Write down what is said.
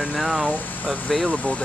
Are now available to